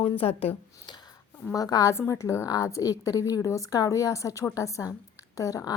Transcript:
होऊन जातं. मग आज म्हटलं आज एकतरी व्हिडिओज काढूया असा छोटासा. तर.